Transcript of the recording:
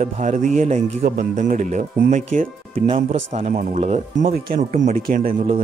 ഭാരതീയ ലൈംഗിക ബന്ധങ്ങളിൽ ഉമ്മയ്ക്ക് പിന്നാമ്പുറ സ്ഥാനമാണുള്ളത്. ഉമ്മ വയ്ക്കാൻ ഒട്ടും മടിക്കേണ്ട എന്നുള്ളത്.